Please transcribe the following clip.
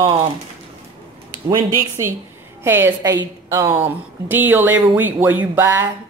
Winn-Dixie has a deal every week where you buy.